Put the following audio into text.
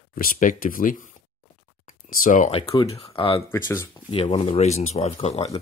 respectively. So I could, which is, yeah, one of the reasons why I've got like the